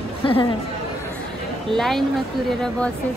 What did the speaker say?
लाइनमा कुरेर बसे।